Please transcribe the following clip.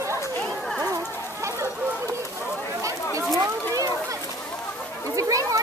There's more over here. There's a green one.